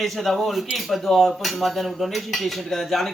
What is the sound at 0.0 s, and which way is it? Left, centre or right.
Speech, centre.